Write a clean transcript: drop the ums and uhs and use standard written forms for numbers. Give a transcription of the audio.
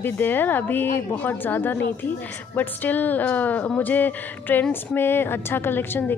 Be there. अभी बहुत ज़्यादा नहीं थी, बट स्टिल मुझे ट्रेंड्स में अच्छा कलेक्शन।